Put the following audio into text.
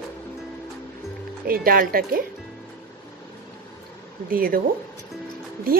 এই ডালটাকে দিয়ে দেবো। দিয়ে